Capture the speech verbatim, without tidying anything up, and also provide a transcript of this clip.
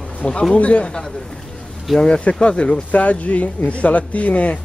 Molto lunghe. Abbiamo diverse cose, gli ortaggi, insalatine.